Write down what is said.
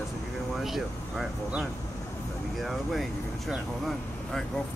That's what you're going to want to do. All right, hold on. Let me get out of the way. You're going to try. Hold on. All right, go.